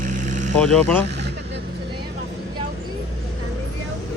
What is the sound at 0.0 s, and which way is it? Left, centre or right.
Vehicle, right.